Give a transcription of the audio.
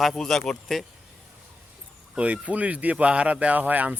হয় পূজা করতে, ওই পুলিশ দিয়ে পাহারা দেওয়া হয়।